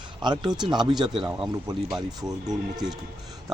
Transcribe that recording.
আরেকটা হচ্ছে নাবি জাতের আম, আম্রপালি, বারিফোর, গৌড়মতি এরকম।